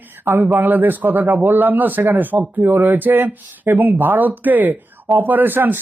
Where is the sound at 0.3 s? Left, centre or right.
Right.